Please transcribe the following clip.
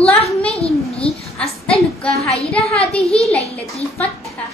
اللهم إني أسألك خير هذه الليلة فتح.